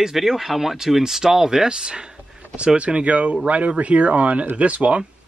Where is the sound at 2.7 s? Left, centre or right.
Right.